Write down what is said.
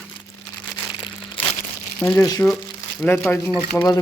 Önce şu led aydınlatmaları.